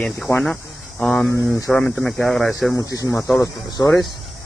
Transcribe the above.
En Tijuana. Solamente me queda agradecer muchísimo a todos los profesores.